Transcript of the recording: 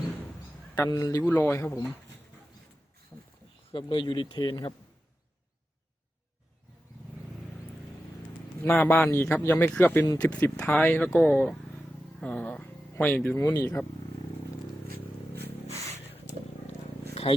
กันริ้วรอยครับผม เคลือบด้วยยูริเทนครับ หน้าบ้านอีกครับ ยังไม่เคลือบเป็นสิบท้ายแล้วก็ ห้อยอยู่ตรงนู้นอีกครับ ใคร